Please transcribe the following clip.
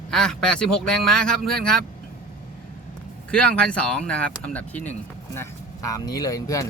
อ่ะ 86 แรงม้าครับเพื่อนครับ เครื่อง1,200นะครับลำดับที่1นะตามนี้เลยเพื่อน